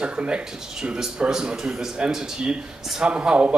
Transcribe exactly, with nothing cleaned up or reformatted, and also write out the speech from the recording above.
Connected to this person or to this entity somehow.